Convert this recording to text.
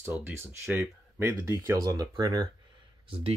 Still decent shape. Made the decals on the printer. The